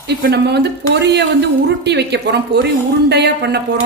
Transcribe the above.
இப்போ நம்ம வந்து பொரியை வந்து உருட்டி வைக்க போகிறோம். பொரி உருண்டையாக பண்ண போகிறோம்.